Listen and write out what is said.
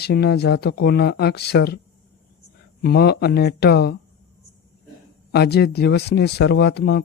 રાશિના જાતકોના અક્ષર મ અને ટ. આજે દિવસની શરૂઆતમાં.